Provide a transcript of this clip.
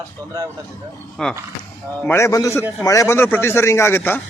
ತೊಂದರೆ ಆಗ್ಬಿಟ್ಟೈತೆ. ಹಾಂ, ಮಳೆ ಬಂದರೂ ಪ್ರತಿ ಸರಿ ಹಿಂಗಾಗುತ್ತಾ?